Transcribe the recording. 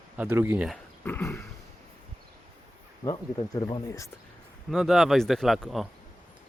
A drugi nie. No, gdzie ten czerwony jest? No dawaj, zdechlaku, o.